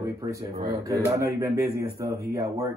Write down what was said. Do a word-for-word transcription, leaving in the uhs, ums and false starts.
We appreciate it for real, because I know you've been busy and stuff. He got work.